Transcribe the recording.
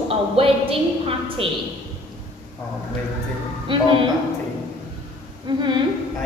A wedding party. Or wedding or party.